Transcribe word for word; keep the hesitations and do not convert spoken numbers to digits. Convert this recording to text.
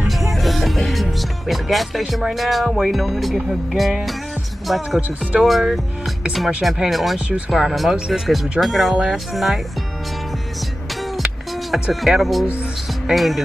We at the gas station right now, waiting on her to get her gas. About to go to the store, get some more champagne and orange juice for our mimosas because we drank it all last night. I took edibles. I ain't do.